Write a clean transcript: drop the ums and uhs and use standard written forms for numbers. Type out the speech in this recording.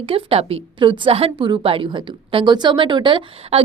Gift આપી પ્રોત્સાહન પૂરું પાડ્યું હતું. રંગોત્સવમાં ટોટલ